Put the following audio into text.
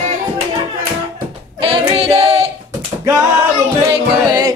Every day, God will make a way.